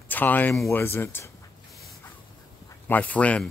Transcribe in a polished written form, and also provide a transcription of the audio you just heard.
Time wasn't my friend.